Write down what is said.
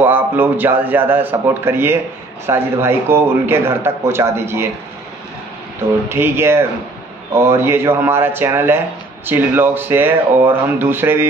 आप लोग ज़्यादा से ज़्यादा सपोर्ट करिए, साजिद भाई को उनके घर तक पहुंचा दीजिए। तो ठीक है। और ये जो हमारा चैनल है चिल व्लॉग से है, और हम दूसरे भी।